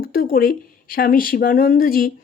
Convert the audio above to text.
করে স্বামী শিবানন্দজি।